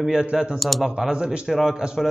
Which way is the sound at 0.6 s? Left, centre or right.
Centre.